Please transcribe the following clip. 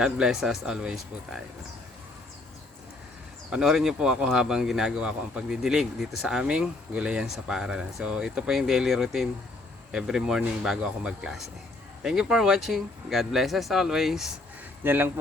God bless us always po tayo. Panoorin niyo po ako habang ginagawa ko ang pagdidilig dito sa aming gulayan sa paaralan. So ito po yung daily routine every morning bago ako magklase. Thank you for watching. God bless us always. Yan lang po.